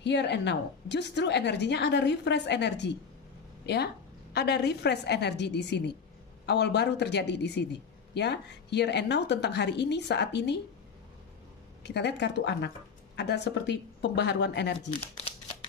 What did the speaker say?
Here and now. Justru energinya ada refresh energy. Ya, ada refresh energy di sini. Awal baru terjadi di sini. Ya, here and now tentang hari ini, saat ini. Kita lihat kartu anak. Ada seperti pembaharuan energi.